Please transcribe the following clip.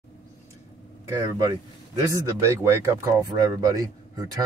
Okay, everybody, this is the big wake-up call for everybody who